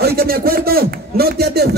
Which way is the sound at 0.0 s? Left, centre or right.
Right.